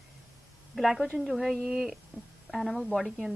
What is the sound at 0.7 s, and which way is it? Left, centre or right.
Speech, centre.